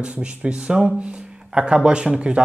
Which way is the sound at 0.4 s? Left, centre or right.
Right.